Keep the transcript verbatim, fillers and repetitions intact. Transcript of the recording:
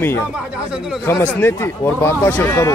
خمس نتي وأربعتاشر خروف.